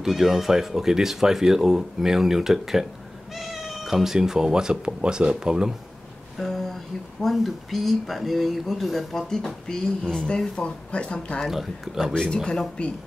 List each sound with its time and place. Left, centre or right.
0.0 s speech: centre
6.3 s a sound: centre
7.3 s speech: centre
11.5 s speech: centre
12.1 s speech: centre